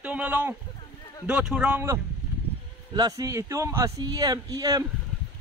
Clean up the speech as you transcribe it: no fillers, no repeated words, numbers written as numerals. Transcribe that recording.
Itum along do thurong lo. Lasi itum a CEM, EM.